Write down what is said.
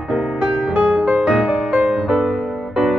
(no speech)